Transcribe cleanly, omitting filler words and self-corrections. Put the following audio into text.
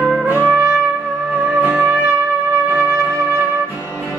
(no speech)